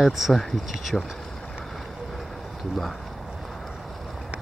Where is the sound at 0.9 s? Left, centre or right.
Centre.